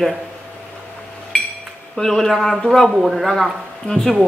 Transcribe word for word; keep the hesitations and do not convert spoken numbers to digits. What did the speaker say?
Voglio quella caratura buona, raga, non si può.